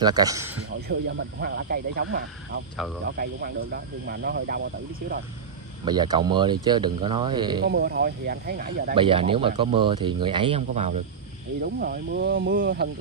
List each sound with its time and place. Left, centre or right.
0.0 s speech: centre
0.8 s speech: right
5.9 s speech: centre
7.6 s speech: right
8.9 s speech: centre